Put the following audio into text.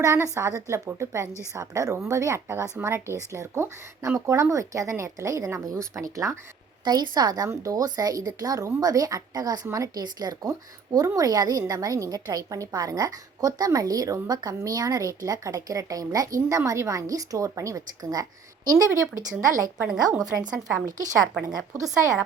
சூடான சாதத்தில் போட்டு பிணைஞ்சி சாப்பிட ரொம்பவே அட்டகாசமான டேஸ்ட்டில் இருக்கும். நம்ம குழம்பு வைக்காத நேரத்தில் இதை நம்ம யூஸ் பண்ணிக்கலாம். தயிர் சாதம், தோசை இதுக்கெலாம் ரொம்பவே அட்டகாசமான டேஸ்ட்டில் இருக்கும். ஒரு முறையாவது இந்த மாதிரி நீங்கள் ட்ரை பண்ணி பாருங்கள். கொத்தமல்லி ரொம்ப கம்மியான ரேட்டில் கிடைக்கிற டைமில் இந்த மாதிரி வாங்கி ஸ்டோர் பண்ணி வச்சுக்கோங்க. இந்த வீடியோ பிடிச்சிருந்தா லைக் பண்ணுங்கள், உங்கள் ஃப்ரெண்ட்ஸ் அண்ட் ஃபேமிலிக்கு ஷேர் பண்ணுங்கள். புதுசாக யாராவது